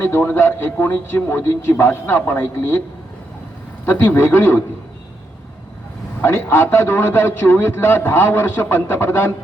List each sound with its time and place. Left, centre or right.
0.0 s a man's voice: left
3.8 s a man's voice: left
6.2 s a man's voice: left